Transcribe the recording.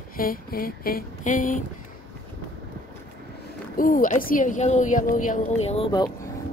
Ooh, I see a yellow, yellow, yellow, yellow boat.